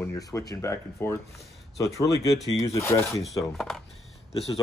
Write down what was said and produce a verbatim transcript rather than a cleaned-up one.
When you're switching back and forth. So it's really good to use a dressing stone. This is